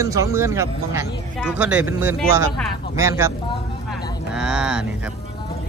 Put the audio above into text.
20,000 ครับ หม่องนั้น ทุกคนได้เป็นหมื่นกว่าครับ แม่นครับ นี่ครับ